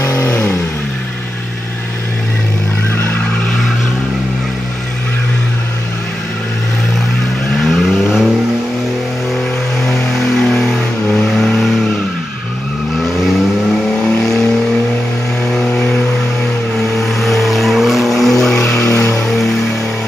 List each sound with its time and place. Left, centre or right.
0.1 s vehicle: left
7.5 s vehicle: centre
9.8 s vehicle: centre
13.0 s vehicle: centre
15.5 s vehicle: centre
17.0 s vehicle: centre
18.9 s vehicle: left
19.2 s music: centre